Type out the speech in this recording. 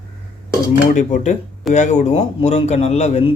ஒரு மூடி போட்டு வேக விடுவோம். முருங்கைக்காய் நல்லா வெந்து.